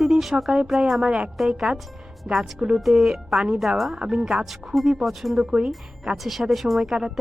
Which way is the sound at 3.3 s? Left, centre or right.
Centre.